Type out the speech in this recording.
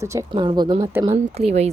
Check ಮಾಡ್ಬೋದು. ಮತ್ತು monthly wise.